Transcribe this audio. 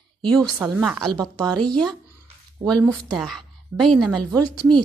يوصل مع البطارية والمفتاح، بينما الفولتميتر.